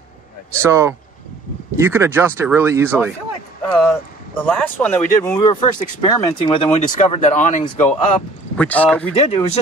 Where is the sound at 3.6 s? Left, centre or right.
Centre.